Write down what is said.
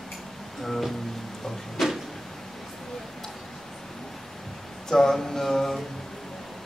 Dann.